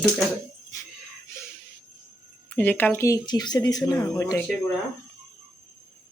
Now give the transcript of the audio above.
এই যে কালকে চিপসে দিছে না, ওইটাই। মরিচের গুঁড়া।